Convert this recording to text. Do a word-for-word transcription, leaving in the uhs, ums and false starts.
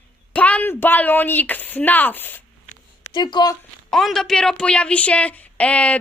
Pan Balonik F NAF. Tylko on dopiero pojawi się e,